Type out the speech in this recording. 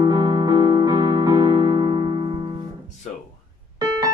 So.